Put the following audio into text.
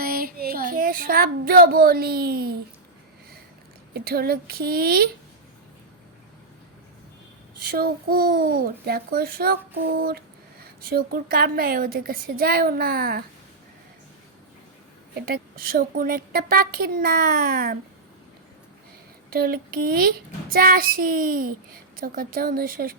দেখে শব্দ বলি। এটা হলো কি? শকুর। দেখো শকুর, শকুর কামড়ায়, ওদের কাছে যায়ও না। এটা শকুন একটা পাখির নাম। এটা হলো কি? চাষি। চকা।